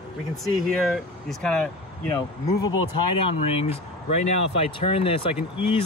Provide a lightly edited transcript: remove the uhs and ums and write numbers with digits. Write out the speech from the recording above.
We can see here these kind of, movable tie down rings. Right now, if I turn this, I can easily